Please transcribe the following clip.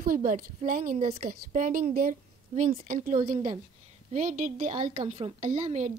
Birds flying in the sky, spreading their wings and closing them. Where did they all come from? Allah made.